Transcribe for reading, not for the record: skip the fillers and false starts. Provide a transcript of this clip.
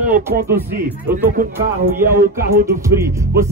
Vou conduzir, eu tô com um carro e é o carro do Free. Você